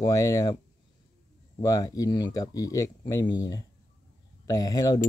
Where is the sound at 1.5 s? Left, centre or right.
Centre.